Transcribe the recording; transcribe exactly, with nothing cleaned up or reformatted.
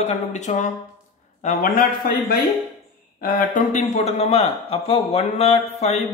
கண்டுபிடிச்சோம்? One not five by டுவெண்ட்டின்னு போட்டிருந்தோமா? அப்போ one not five.